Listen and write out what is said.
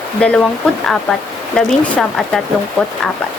24, 19 at 34.